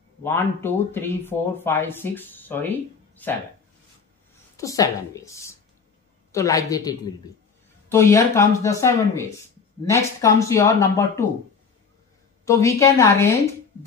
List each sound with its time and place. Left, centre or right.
0.2 s speech: centre
4.6 s speech: centre
12.4 s speech: centre